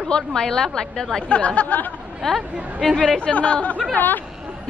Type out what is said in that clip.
Hold my left like that, like you. Huh? Inspirational.